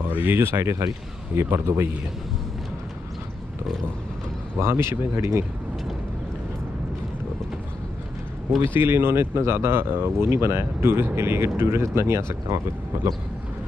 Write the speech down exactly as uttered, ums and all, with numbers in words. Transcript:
और ये जो साइड है सारी, ये बर दुबई ही है। तो वहाँ भी शिपें खड़ी हुई हैं। तो वो बेसिकली इन्होंने इतना ज़्यादा वो नहीं बनाया टूरिस्ट के लिए कि टूरिस्ट इतना नहीं आ सकता वहाँ पे, मतलब।